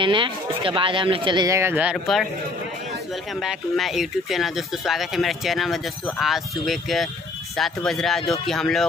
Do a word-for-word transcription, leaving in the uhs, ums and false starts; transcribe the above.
इसके बाद हम लोग चले जाएगा घर पर। Welcome back my YouTube channel दोस्तों, स्वागत है मेरे चैनल में। दोस्तों आज सुबह के सात बज रहा है, जो कि हम लोग।